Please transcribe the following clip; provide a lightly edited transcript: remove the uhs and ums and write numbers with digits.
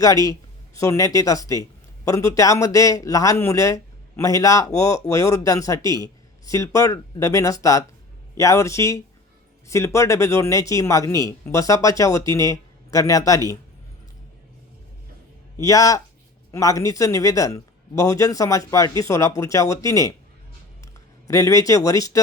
गाडी सोडण्यात येत असते, परंतु त्यामध्ये लहान मुले, महिला व वयोवृद्धांसाठी स्लीपर डबे नसतात. यावर्षी स्लीपर डबे जोडण्याची मागणी बसापाच्या वतीने करण्यात आली. या मागणीचं निवेदन बहुजन समाज पार्टी सोलापूरच्या वतीने रेल्वेचे वरिष्ठ.